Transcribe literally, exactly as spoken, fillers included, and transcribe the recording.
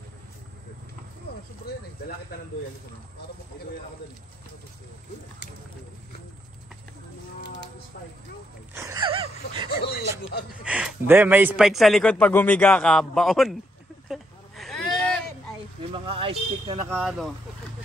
Dala kita ng duyan gusto mo. May duyan ako dun. Hindi, may spike sa likod pag humiga ka, baon. May mga ice pick na naka ano.